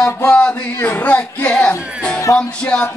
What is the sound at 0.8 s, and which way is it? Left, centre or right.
Speech, left.